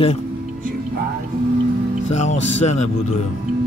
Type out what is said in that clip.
Całą scenę budują.